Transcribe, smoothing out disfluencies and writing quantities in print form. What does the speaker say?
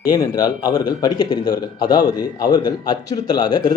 ஏனென்றால் அவர்கள் படிக்க தெரிந்தவர்கள், அதாவது அவர்கள் அச்சுறுத்தலாக.